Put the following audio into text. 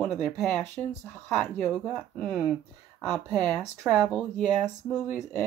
One of their passions. Hot yoga, I'll pass. Travel, yes. Movies,